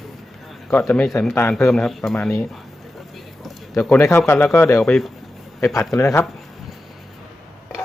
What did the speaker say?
ก็จะไม่ใส่น้ำตาลเพิ่มนะครับ ประมาณนี้ เดี๋ยวคนให้เข้ากันแล้วก็เดี๋ยวไปผัดกันเลยนะครับ